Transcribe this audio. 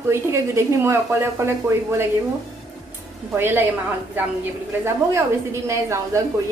কৰি থাকে গোটেইখিনি, মই অকলে অকলে কৰিব লাগিব। ভয়ে লাগে মাহঁত যামগৈ বুলি ক'লে। যাবগৈ আৰু বেছি দিন নাই, যাওঁ যাওঁ কৰি।